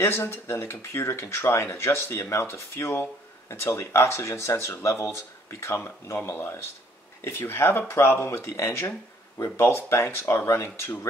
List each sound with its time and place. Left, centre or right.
0.0 s speech: left